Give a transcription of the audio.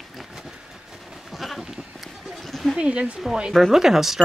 Nothing against boys. But look at how strong.